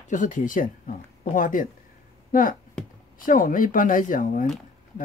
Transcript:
就是铁线啊，不发电。那像我们一般来讲，我们。